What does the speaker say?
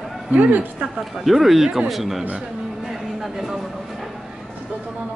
夜来たかったですね。夜いいかもしれないね。一緒にね、みんなで飲むのとか。ちょっと大人の。